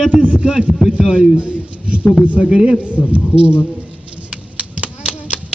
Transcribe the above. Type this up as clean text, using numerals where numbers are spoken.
Отыскать пытаюсь, чтобы согреться в холод.